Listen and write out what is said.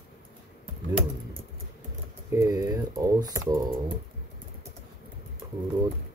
는 it also.